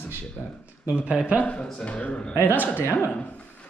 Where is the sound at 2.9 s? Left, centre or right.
Left.